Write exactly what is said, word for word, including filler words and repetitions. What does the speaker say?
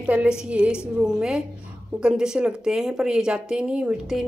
पहले से ये इस रूम में गंदे से लगते हैं, पर ये जाते नहीं, मिटते।